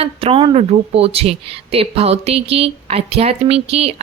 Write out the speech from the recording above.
ત્રણ રૂપો છે. તે ભૌતિકી, આધ્યાત્મિકી.